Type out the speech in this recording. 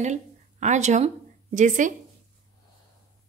आज हम जैसे।